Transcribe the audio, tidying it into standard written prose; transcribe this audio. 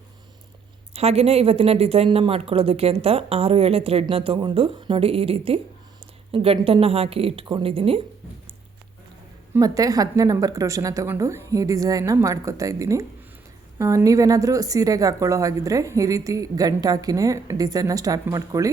ಹಾಗೆಯೇ ಇವತ್ತಿನ ಡಿಸೈನ್ನ ಮಾಡ್ಕೊಳ್ಳೋದಕ್ಕೆ ಅಂತ 6 ಎಳೆ ಥ್ರೆಡ್ನ ತೊಗೊಂಡು ನೋಡಿ ಈ ರೀತಿ ಗಂಟನ್ನು ಹಾಕಿ ಇಟ್ಕೊಂಡಿದ್ದೀನಿ. ಮತ್ತು 10ನೇ ನಂಬರ್ ಕ್ರೋಶನ ತೊಗೊಂಡು ಈ ಡಿಸೈನ್ನ ಮಾಡ್ಕೋತಾ ಇದ್ದೀನಿ. ನೀವೇನಾದರೂ ಸೀರೆಗೆ ಹಾಕ್ಕೊಳ್ಳೋ ಹಾಗಿದ್ರೆ ಈ ರೀತಿ ಗಂಟು ಹಾಕಿನೇ ಡಿಸೈನ್ನ ಸ್ಟಾರ್ಟ್ ಮಾಡ್ಕೊಳ್ಳಿ.